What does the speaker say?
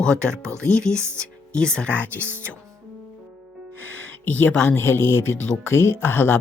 Довготерпеливість із радістю. Євангеліє від Луки, глава.